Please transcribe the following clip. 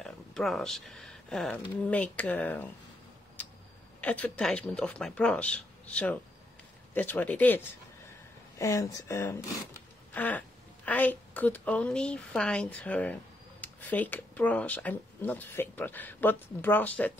bras, make advertisement of my bras. So that's what I did. And I could only find her fake bras. I'm not fake bras, but bras that